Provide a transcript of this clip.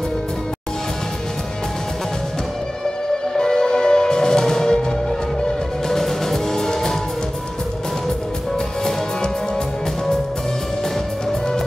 (no speech)